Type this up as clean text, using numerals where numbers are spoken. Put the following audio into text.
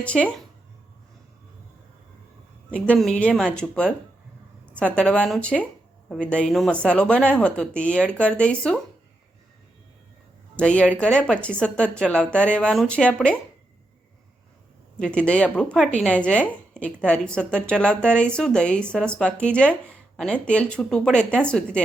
છે. એકદમ મીડિયમ આંચ ઉપર સાતળવાનું છે. હવે દહીંનો મસાલો બનાવ્યો હતો તે એડ કરી દઈશું. દહીં એડ કર્યા પછી સતત ચલાવતા રહેવાનું છે આપણે, જેથી દહીં આપણું ફાટી ના જાય. એક ધાર્યું સતત ચલાવતા રહીશું, દહીં સરસ પાકી જાય અને તેલ છૂટું પડે ત્યાં સુધી.